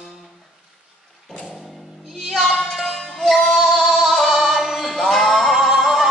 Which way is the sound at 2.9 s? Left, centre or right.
Centre.